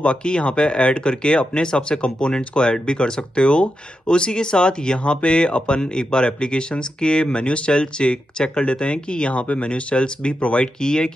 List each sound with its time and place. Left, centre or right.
0.0 s speech: left